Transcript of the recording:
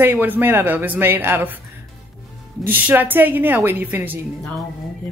Tell you what it's made out of. It's made out of, should I tell you now? Wait till you finish eating it. No,